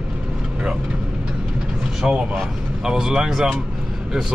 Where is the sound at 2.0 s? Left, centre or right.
Centre.